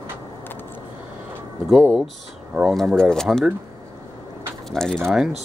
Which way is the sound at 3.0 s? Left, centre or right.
Centre.